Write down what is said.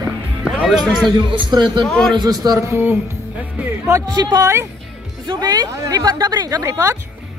Aleš nasadil ostré tempo hned ze startu. Pojď, připoj. Zuby. Dobrý, dobrý, pojď.